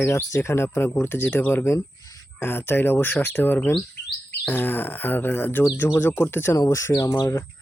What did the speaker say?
আছে যেখানে আপনারা ঘুরতে যেতে পারবেন, চাইলে অবশ্যই আসতে পারবেন। আর যোগাযোগ করতে চান অবশ্যই আমার।